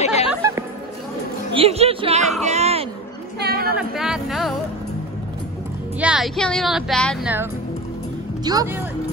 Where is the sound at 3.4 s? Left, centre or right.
Right.